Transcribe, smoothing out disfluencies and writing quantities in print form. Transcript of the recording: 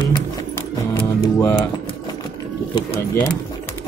Dua tutup aja.